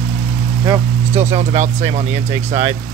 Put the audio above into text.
No, still sounds about the same on the intake side.